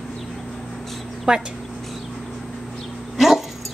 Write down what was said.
What?